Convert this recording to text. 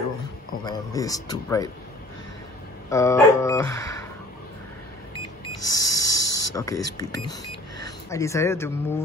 Oh man, this is too bright. Okay, it's beeping. I decided to move.